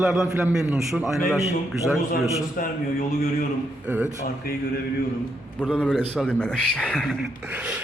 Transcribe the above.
Aynalardan filan memnunsun. Aynalar Memnunum. Omuzlar güzel diyorsun. göstermiyor. Yolu görüyorum. Evet. Arkayı görebiliyorum. Buradan da böyle el sallayayım ben işte.